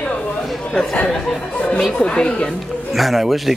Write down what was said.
That's crazy. Maple bacon. Man, I wish they